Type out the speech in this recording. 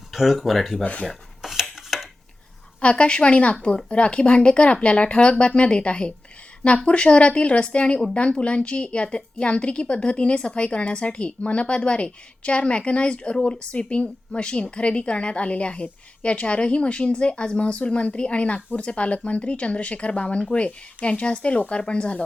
ठळक मराठी बातम्या. आकाशवाणी नागपूर, राखी भांडेकर आपल्याला ठळक बातम्या देत आहे. नागपूर शहरातील रस्ते आणि उड्डाणपुलांची यांत्रिकी पद्धतीने सफाई करण्यासाठी मनपाद्वारे चार मॅकनाइज्ड role sweeping machine खरेदी करण्यात आलेले आहेत. या चारही मशीनचे आज महसूल मंत्री आणि नागपूरचे पालकमंत्री चंद्रशेखर बावनकुळे यांच्या हस्ते लोकार्पण झालं.